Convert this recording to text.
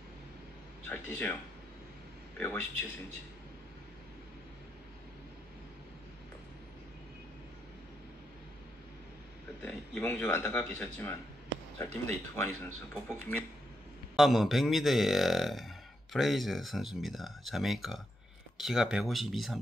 잘 뛰죠. 157cm. 그때 이봉주 안타깝게 졌지만 잘 뜁니다. 이투바니 선수. 복복입니다. 다음은 100m의 프레이즈 선수입니다. 자메이카. 키가 152, 3.